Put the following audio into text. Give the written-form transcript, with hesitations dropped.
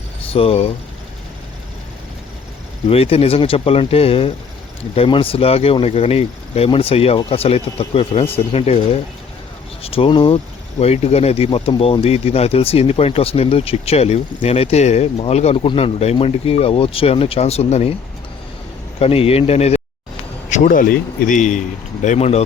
So ఇవైతే నిజంగా చెప్పాలంటే డైమండ్స్ లాగే ఉన్నాయి, కానీ డైమండ్స్ అయ్యే అవకాశాలు అయితే తక్కువే ఫ్రెండ్స్. ఎందుకంటే స్టోను వైట్గానే అది మొత్తం బాగుంది. ఇది నాకు తెలిసి ఎన్ని పాయింట్లు వస్తుంది ఎందుకు చెక్ చేయాలి. నేనైతే మామూలుగా అనుకుంటున్నాను డైమండ్కి అవ్వచ్చు అనే ఛాన్స్ ఉందని, కానీ ఏంటి అనేది చూడాలి. ఇది డైమండ్.